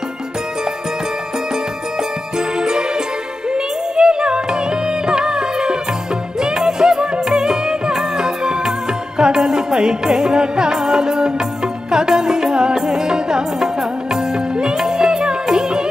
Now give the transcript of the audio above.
కడలిపై కెరటాలు కదలి ఆడేదాకా.